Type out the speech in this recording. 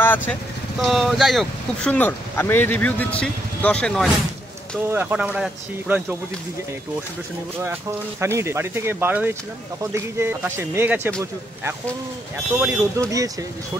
আছে। তো যাই হোক, খুব সুন্দর। আমি রিভিউ দিচ্ছি 10-এ 9। তো এখন আমরা যাচ্ছি পুরান চৌপতির দিকে, একটু ওষুধ টষুধ নিবো। তো এখন সানি ডে, বাড়ি থেকে বার হয়েছিলাম, তখন দেখি যে আকাশে মেঘ আছে প্রচুর। এখন এতবারই রৌদ্র দিয়েছে যে।